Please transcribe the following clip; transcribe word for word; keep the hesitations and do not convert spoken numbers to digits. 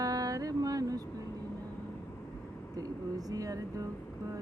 আর মানুষ পেলি না, তুই বুঝি আর দুঃখ।